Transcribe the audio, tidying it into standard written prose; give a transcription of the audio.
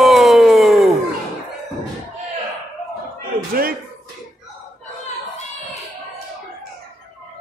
Zeke.